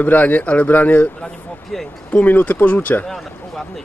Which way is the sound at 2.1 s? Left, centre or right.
Left.